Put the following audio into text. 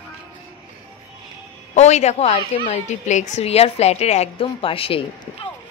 ওই দেখো আরকে মাল্টিপ্লেক্স, রিয়ার ফ্ল্যাটের একদম পাশেই।